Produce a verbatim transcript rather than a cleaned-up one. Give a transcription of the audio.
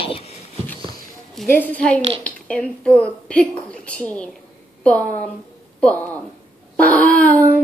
This is how you make Emperor Pickletine. Bum, bum, bum.